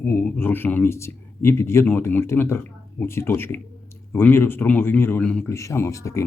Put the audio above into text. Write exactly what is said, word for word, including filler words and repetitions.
У зручному місці і під'єднувати мультиметр у ці точки. Вимірюю струмовимірювальними кліщами ось такими.